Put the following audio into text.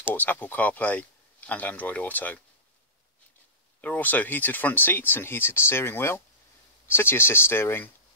Supports Apple CarPlay and Android Auto. There are also heated front seats and heated steering wheel, City Assist steering,